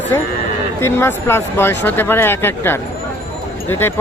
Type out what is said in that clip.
3 মাস plus বয়স হতে পারে এক একটার। দুইটাই।